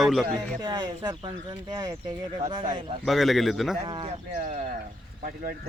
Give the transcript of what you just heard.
राहुल आपले. ते आहे सरपंच आणि ते आहे, ते गेले बघायला. बघायला गेले होते ना? आपल्या पाटीलवाडी.